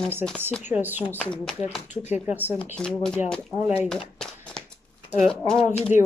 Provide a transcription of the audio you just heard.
Dans cette situation, s'il vous plaît, pour toutes les personnes qui nous regardent en live, en vidéo.